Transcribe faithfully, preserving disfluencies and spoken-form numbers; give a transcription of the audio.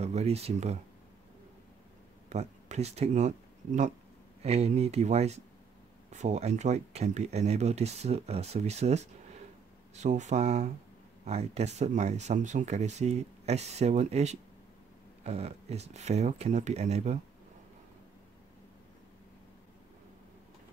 Very simple. But please take note, not any device for Android can be enabled these uh, services. So far, I tested my Samsung Galaxy S seven Edge, uh, is failed, cannot be enabled.